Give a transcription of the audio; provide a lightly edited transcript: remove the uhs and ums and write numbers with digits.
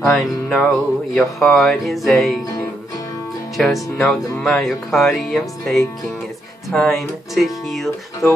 I know your heart is aching. Just know that myocardium's taking. It's time to heal the